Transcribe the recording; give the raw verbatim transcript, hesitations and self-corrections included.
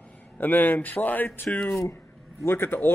And then try to look at the oil.